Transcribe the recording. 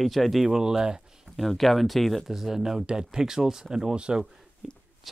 HID will guarantee that there's no dead pixels, and also